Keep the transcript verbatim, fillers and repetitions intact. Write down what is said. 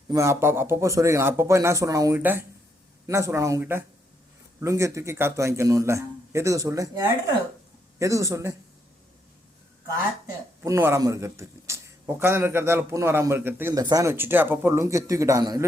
இவன் அப்போ அப்பப்போ சொல்லியிருக்கேன். அப்பப்போ என்ன சொல்கிறேன் உங்ககிட்ட? என்ன சொல்கிறேன் உங்ககிட்ட? லுங்கியை தூக்கி காற்று வாங்கிக்கணும்ல. எதுக்கு சொல்லு? எடு. எதுக்கு சொல்லு? காத்து. புண்ணு வராமல் இருக்கிறதுக்கு. உட்காந்து இருக்கிறதால புண்ணு வராமல் இருக்கிறதுக்கு இந்த ஃபேன் வச்சுட்டு அப்பப்போ லுங்கியை தூக்கிட்டாங்க. இல்லை.